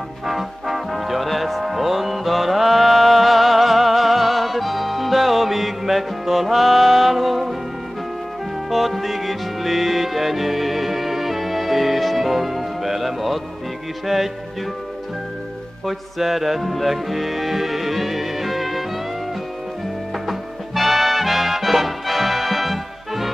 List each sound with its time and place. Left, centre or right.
0.3 s music: centre
8.6 s music: centre
15.8 s music: centre
20.2 s music: centre